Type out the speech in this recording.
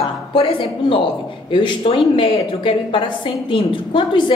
Por exemplo, 9. Eu estou em metro, eu quero ir para centímetro. Quantos